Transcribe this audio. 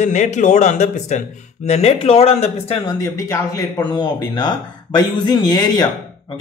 Net load on the piston. இந்த net load on the piston வந்து எப்படி calculate பண்ணுவோம் அப்படின்னா, by using area.